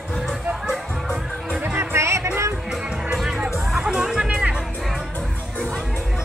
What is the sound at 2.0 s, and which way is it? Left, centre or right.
Music, right.